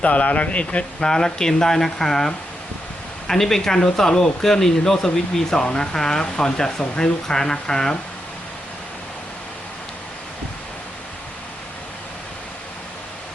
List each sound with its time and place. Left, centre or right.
0.0 s speech: left
0.9 s speech: centre